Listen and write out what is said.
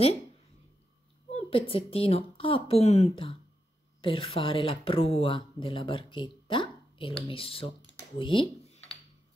Un pezzettino a punta per fare la prua della barchetta e l'ho messo qui.